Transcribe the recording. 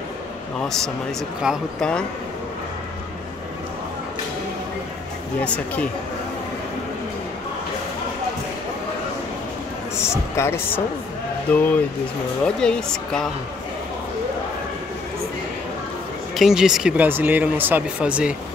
Nossa, mas o carro tá... E essa aqui? Os caras são doidos, mano. Olha esse carro. Quem disse que brasileiro não sabe fazer?